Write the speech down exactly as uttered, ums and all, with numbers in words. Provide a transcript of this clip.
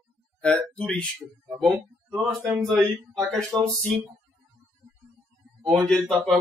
é, turística, tá bom? Então nós temos aí a questão cinco, onde ele está